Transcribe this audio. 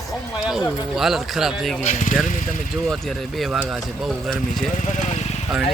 બહુ હાલત ખરાબ થઈ ગઈ છે. ગરમી તમે જુઓ, અત્યારે 2 વાગ્યા છે, બહુ ગરમી છે. હવે.